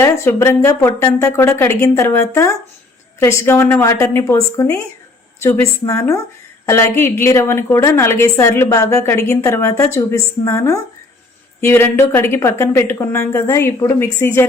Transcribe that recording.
శుభ్రంగా పొట్టంతా కూడా కడిగిన తర్వాత ఫ్రెష్గా ఉన్న వాటర్ని పోసుకుని చూపిస్తున్నాను. అలాగే ఇడ్లీ రవ్వని కూడా 4-5 సార్లు బాగా కడిగిన తర్వాత చూపిస్తున్నాను. ఇవి రెండు కడిగి పక్కన పెట్టుకున్నాం కదా. ఇప్పుడు మిక్సీ జార్.